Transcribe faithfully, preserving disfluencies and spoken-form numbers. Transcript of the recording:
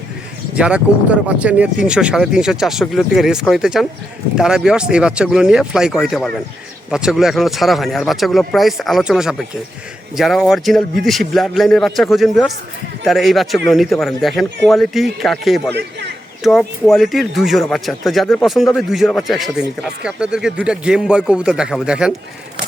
যারা কবুতরের বাচ্চা নিয়ে তিনশো, সাড়ে তিনশো, চারশো কিলো থেকে রেস করাইতে চান, তারা ভিউয়ার্স এই বাচ্চাগুলো নিয়ে ফ্লাই করাইতে পারবেন। বাচ্চাগুলো এখনও ছাড়া হয়নি। আর বাচ্চাগুলোর প্রাইস আলোচনা সাপেক্ষে। যারা অরিজিনাল বিদেশি ব্লাড লাইনের বাচ্চা খোঁজেন ভিউয়ার্স, তারা এই বাচ্চাগুলো নিতে পারেন। দেখেন কোয়ালিটি কাকে বলে, টপ কোয়ালিটির দুই জোড়া বাচ্চা। তো যাদের পছন্দ হবে দুই জোড়া বাচ্চা একসাথে নিতে পারেন। আজকে আপনাদেরকে দুইটা গেম বয় কবুতর দেখাবো। দেখেন।